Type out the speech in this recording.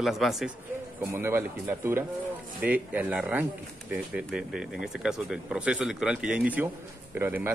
Las bases como nueva legislatura del arranque, en este caso del proceso electoral que ya inició, pero además.